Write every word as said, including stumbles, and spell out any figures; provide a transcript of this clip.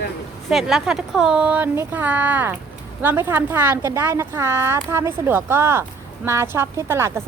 เสร็จแล้วค่ะทุกคนนี่ค่ะ ลองไปทำทานกันได้นะคะ ถ้าไม่สะดวกก็มาช็อปที่ตลาดเกษ